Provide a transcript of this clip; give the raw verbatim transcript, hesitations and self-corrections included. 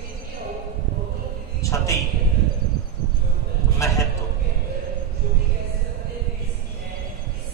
क्षति महत्व।